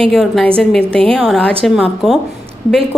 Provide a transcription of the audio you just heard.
के ऑर्गेनाइज़र मिलते हैं और आज हम आपको बिल्कुल।